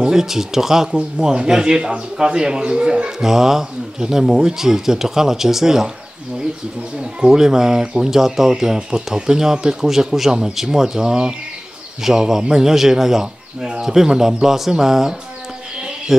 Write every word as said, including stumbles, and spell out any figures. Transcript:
Ít chỉ cho cá cũng mua đó thì này mua ít chỉ cho cá là chế sữa vậy. Cú li mà cũng cho tao thì bột thầu bên nhau bên cú ra cú ra mà chỉ mua cho rồi vào mình nhớ gì này vậy thì bên mình làm lo xí mà.